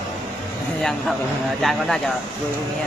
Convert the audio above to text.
ยังครับอาจารย์ก็น่าจะคุยพรุ่งนี้